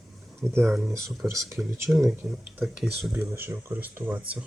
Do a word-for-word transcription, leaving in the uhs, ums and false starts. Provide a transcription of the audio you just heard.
Ідеальні суперські лічильники, такий собі лише користуватися.